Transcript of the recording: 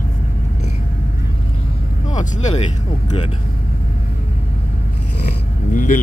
Oh, it's Lily. Oh, good. Lily.